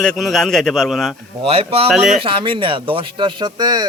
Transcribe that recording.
কোনো গান গাইতে পারবো না। ভয় পাওয়া মানুষ আমি না, 10টার সাথে।